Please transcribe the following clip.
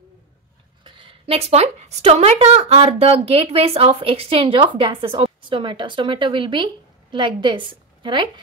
Next point, stomata are the gateways of exchange of gases. Stomata will be like this, right?